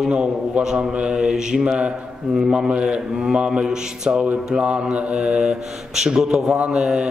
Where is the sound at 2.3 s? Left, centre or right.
Centre.